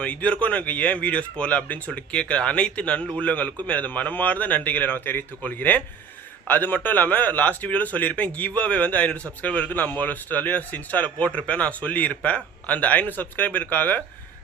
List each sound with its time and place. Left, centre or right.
0.0 s speech: left